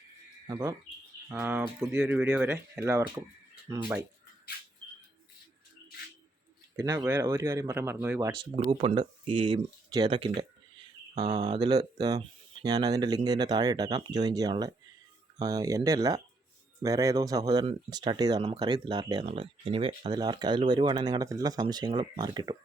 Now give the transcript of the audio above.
അപ്പം പുതിയൊരു വീഡിയോ വരെ എല്ലാവർക്കും ബൈ. പിന്നെ വേറെ ഒരു കാര്യം പറയാൻ മറന്നുപോയി. വാട്സപ്പ് ഗ്രൂപ്പുണ്ട് ഈ ചേതക്കിന്റെ. അതിൽ ഞാനതിന്റെ ലിങ്ക് ഇതിന്റെ താഴെ ഇട്ടേക്കാം ജോയിൻ ചെയ്യാനുള്ള. എന്റെ അല്ല, വേറെ ഏതോ സഹോദരൻ സ്റ്റാർട്ട് ചെയ്തതാണ്, നമുക്കറിയത്തില്ല ആരുടെയാണെന്നുള്ളത്. എനിവേ അതിൽ വരുവാണെങ്കിൽ നിങ്ങളുടെ എല്ലാ സംശയങ്ങളും മാറിക്കിട്ടും.